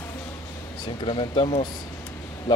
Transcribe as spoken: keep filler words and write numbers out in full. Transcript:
Si incrementamos la